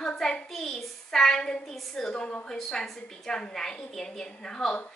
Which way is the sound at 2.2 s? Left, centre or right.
Left.